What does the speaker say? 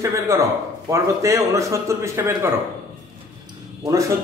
বের করো, পরবর্তী 69 পৃষ্ঠা বের করো। 69।